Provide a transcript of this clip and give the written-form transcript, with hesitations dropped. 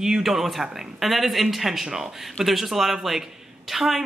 You don't know what's happening. And that is intentional, but there's just a lot of like time